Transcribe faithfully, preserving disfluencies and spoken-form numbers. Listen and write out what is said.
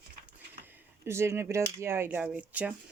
Üzerine biraz yağ ilave edeceğim.